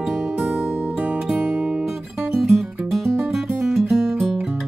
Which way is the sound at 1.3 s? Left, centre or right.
Centre.